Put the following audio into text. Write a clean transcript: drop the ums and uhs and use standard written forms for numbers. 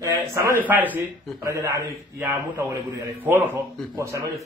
Salman Farisi, radiyallahu anhu, i ye a muta wo le bulu yere foloo to, ko Salman.